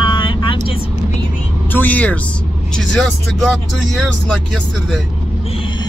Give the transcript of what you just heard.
I'm just really 2 years. She just got 2 years like yesterday.